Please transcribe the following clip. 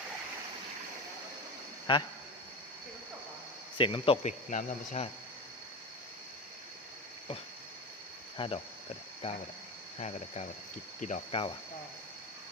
ฮะ เสียงน้ำตกสิน้ำธรรมชาติ โอ้ ห้าดอกก็ได้เก้าก็ได้ห้าก็ได้เก้าก็ได้กี่ดอกเก้าอ่ะ